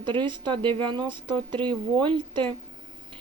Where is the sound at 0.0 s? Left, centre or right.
Centre.